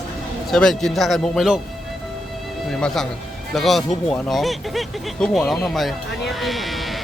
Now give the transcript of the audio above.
เชเบตกินชาไข่มุกไหมลูก นี่มาสั่งแล้วก็ทุบหัวน้อง ทุบหัวน้องทำไม อันนี้ตีหัวน้อง